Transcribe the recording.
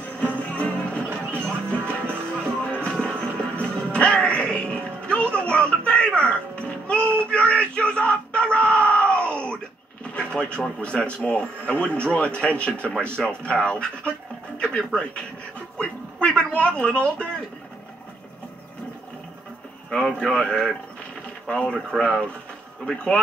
Hey! Do the world a favor! Move your issues off the road! If my trunk was that small, I wouldn't draw attention to myself, pal. Give me a break. We've been waddling all day. Oh, go ahead. Follow the crowd. It'll be quiet.